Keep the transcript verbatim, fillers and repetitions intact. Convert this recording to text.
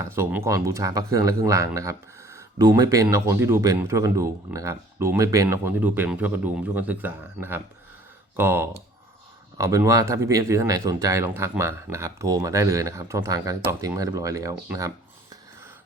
สมก่อนบูชาพระเครื่องและเครื่องรางนะครับ ดูไม่เป็นเอาคนที่ดูเป็นมาช่วยกันดูนะครับ ดูไม่เป็นเอาคนที่ดูเป็นมาช่วยกันดูมาช่วยกันศึกษานะครับ ก็ เอาเป็นว่าถ้าพี่พี FC ท่านไหนสนใจลองทักมานะครับ โทรมาได้เลยนะครับ ช่องทางการติดต่อทิ้งมาให้เรียบร้อยแล้วนะครับ